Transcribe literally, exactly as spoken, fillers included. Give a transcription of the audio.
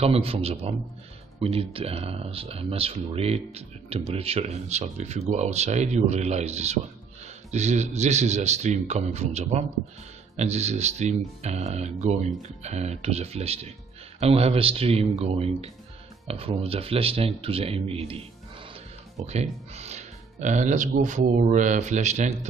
Coming from the pump, we need uh, a mass flow rate, temperature, and enthalpy. If you go outside, you will realize this one. This is this is a stream coming from the pump, and this is a stream uh, going uh, to the flash tank, and we have a stream going uh, from the flash tank to the M E D. Okay, uh, let's go for uh, flash tank.